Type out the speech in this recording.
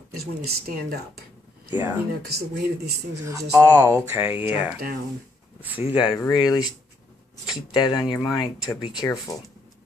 Is when you stand up. Yeah. You know, because the weight of these things will just Oh, okay, yeah. drop down. So you got to really keep that on your mind to be careful.